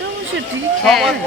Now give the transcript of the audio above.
হ্যাঁ।